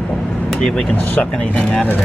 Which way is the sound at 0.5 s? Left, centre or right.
Centre.